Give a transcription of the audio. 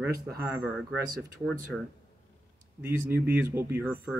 The rest of the hive are aggressive towards her, these new bees will be her first.